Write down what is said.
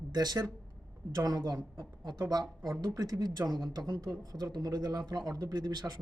দেশের জনগণ অথবা অর্ধ পৃথিবীর জনগণ, তখন তো হযরত ওমর রাদিয়াল্লাহু তাআলা অর্ধ পৃথিবীর শাসন।